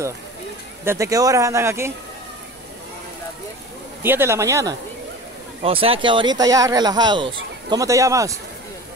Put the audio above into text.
¿Desde qué horas andan aquí? 10 de la mañana. O sea que ahorita ya relajados. ¿Cómo te llamas?